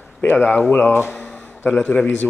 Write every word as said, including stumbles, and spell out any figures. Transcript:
Például a területi revízió.